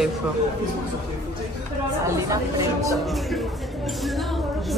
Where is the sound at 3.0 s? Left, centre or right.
Centre.